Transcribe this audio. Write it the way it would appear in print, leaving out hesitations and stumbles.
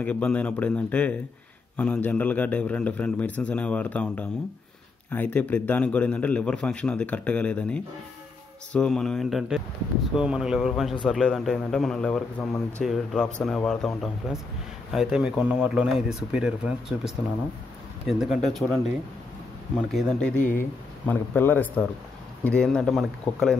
ఇబ్బంది అయినప్పుడు ఏంటంటే మనం జనరల్గా different different medicines అనేవి వాడుతూ ఉంటాము. అయితే ప్రతిదానికి కూడా ఏంటంటే లివర్ ఫంక్షన్ అది కరెక్ట్గా లేదని, సో మనం ఏంటంటే మనకు లివర్ ఫంక్షన్ సరిలేదంటే ఏంటంటే మనం లివర్కి సంబంధించి డ్రాప్స్ అనేవి వాడుతూ ఉంటాం ఫ్రెండ్స్. అయితే మీకు ఉన్న వాటిలోనే ఇది సుపీరియర్ ఫ్రెండ్స్ చూపిస్తున్నాను. ఎందుకంటే చూడండి, మనకి ఏదంటే ఇది మనకి పిల్లర్ ఇస్తారు. ఇది ఏంటంటే మనకి కుక్కలు.